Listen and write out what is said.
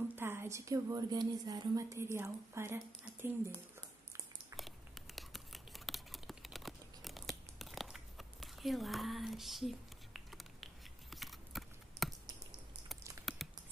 Vontade que eu vou organizar o material para atendê-lo. Relaxe.